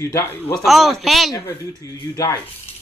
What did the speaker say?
You die. What's the worst they can ever do to you? You die.